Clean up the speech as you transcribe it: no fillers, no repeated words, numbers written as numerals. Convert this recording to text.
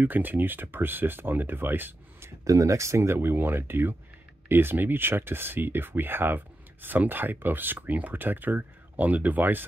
Continues to persist on the device, then the next thing that we want to do is maybe check to see if we have some type of screen protector on the device.